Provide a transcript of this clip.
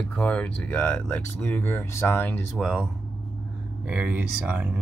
Cards, we got Lex Luger signed as well. There he is signed.